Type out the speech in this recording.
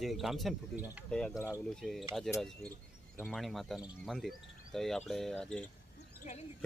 જે ગામ છે ને ફૂકી ગામ, તે આગળ આવેલું છે રાજરાજેશ્વરી બ્રહ્માણી માતાનું મંદિર. તો એ આપણે આજે.